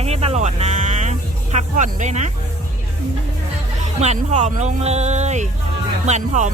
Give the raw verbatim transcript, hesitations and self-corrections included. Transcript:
ให้ตลอดนะ พักผ่อนด้วยนะ เหมือนผอมลงเลย เหมือนผอม